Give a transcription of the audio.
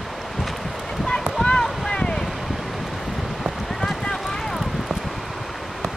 It's like wild waves. They're not that wild.